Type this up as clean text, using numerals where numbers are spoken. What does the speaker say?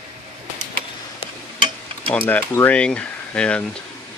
On that ring, and